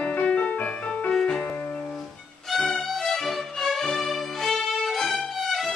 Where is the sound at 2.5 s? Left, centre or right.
Centre.